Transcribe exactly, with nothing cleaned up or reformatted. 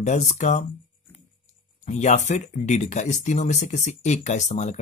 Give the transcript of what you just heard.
Does का या फिर डिड का, इस तीनों में से किसी एक का इस्तेमाल।